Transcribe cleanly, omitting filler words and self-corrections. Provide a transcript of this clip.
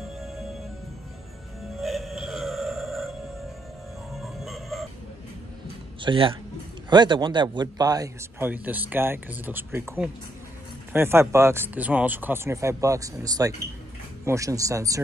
So yeah, I feel like the one that I would buy is probably this guy because it looks pretty cool. 25 bucks. This one also costs 25 bucks, and it's like motion sensor.